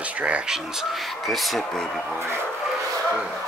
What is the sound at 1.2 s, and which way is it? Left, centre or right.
Speech, centre.